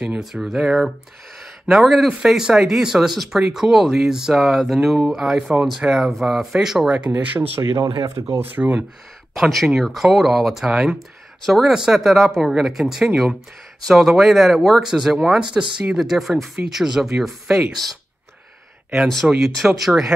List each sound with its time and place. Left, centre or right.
0.2 s speech: centre
7.2 s speech: right
9.4 s speech: centre
11.0 s speech: centre
11.7 s speech: centre
12.0 s speech: centre
19.2 s speech: centre